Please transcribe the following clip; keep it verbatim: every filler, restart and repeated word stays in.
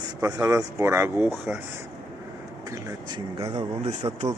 Pasadas por agujas. Que la chingada, ¿dónde está todo?